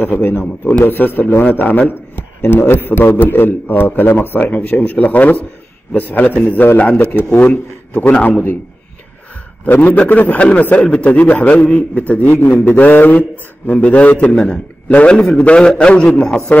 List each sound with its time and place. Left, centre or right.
0.0 s a man's voice: left
9.7 s a man's voice: left
12.1 s a man's voice: left; by 16.3 s centre